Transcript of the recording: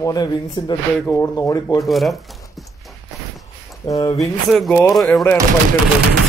മോനെ വിങ്സിന്റെ അടുത്തേക്ക് ഓടിപ്പോയിട്ട് വരാം. വിങ്സ് ഗോർ എവിടെയാണ് ഫൈറ്റ് എടുത്തത്? വിങ്സ്.